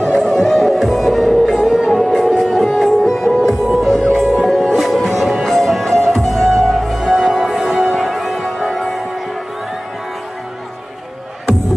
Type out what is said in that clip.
(no speech)